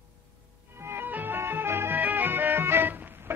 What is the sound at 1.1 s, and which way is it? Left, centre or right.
Music, right.